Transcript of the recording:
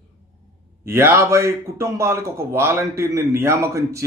50 కుటుంబాలకు ఒక వాలంటీర్ని నియామకం.